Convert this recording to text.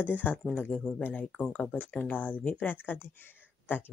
साथ में लगे हुए बेल आइकन का बटन लाजमी प्रेस कर दें ताकि।